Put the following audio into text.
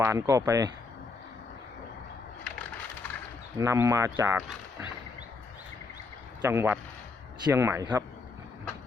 านก็ไป นำมาจาก จังหวัด เชียงใหม่ครับ